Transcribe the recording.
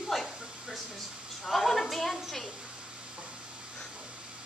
Like for Christmas, child? I want a banshee.